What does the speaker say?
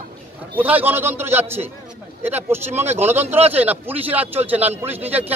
কোথায় গণতন্ত্র যাচ্ছে? এটা পশ্চিমবঙ্গে গণতন্ত্র আছে না পুলিশের রাজ চলছে? না পুলিশ নিজের।